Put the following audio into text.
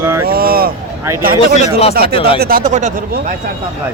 ও, দাঁতে কয়টা ধরবো? দাঁতে কয়টা ধরবো? ভাই 4 5 ভাই।